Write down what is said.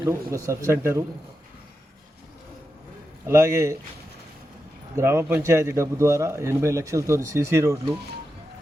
ఒక sub centre, అలాగే గ్రామ పంచాయతీ డబ్బు ద్వారా 80 లక్షలతో సీసీ రోడ్లు.